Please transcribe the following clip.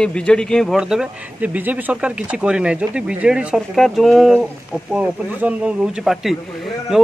ବିଜେଡ଼ିକି ହିଁ ଭୋଟ ଦେବେ ଯେ ବିଜେପି ସରକାର କିଛି କରିନାହିଁ। ଯଦି ବିଜେଡ଼ି ସରକାର ଯେଉଁ ଅପୋଜିସନ୍ ଯେଉଁ ରହୁଛି ପାର୍ଟି ଯେଉଁ।